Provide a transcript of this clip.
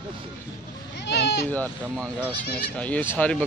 35,000 रुपया मांगा उसने इसका। ये सारी।